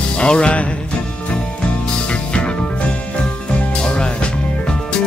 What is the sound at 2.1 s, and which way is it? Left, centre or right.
Music, left.